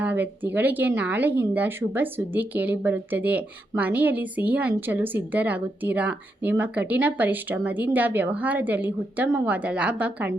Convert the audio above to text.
ವ್ಯಕ್ತಿಗಳಿಗೆ ನಾಳೆಯಿಂದ ಶುಭ ಸುದ್ದಿ ಕೇಳಿಬರುತ್ತದೆ. ಮನೆಯಲ್ಲಿ ಸಿಹಿ ಹಂಚಲು ಸಿದ್ಧರಾಗುತ್ತೀರಾ. ನಿಮ್ಮ ಕಠಿಣ ಪರಿಶ್ರಮದಿಂದ ವ್ಯವಹಾರದಲ್ಲಿ ಉತ್ತಮವಾದ ಲಾಭ.